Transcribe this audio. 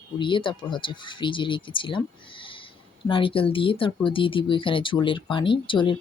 কুড়িয়ে তারপর হচ্ছে ফ্রিজে রেখেছিলাম। নারিকেল দিয়ে তারপর দিয়ে দিব এখানে ঝোলের পানি। ঝোলের।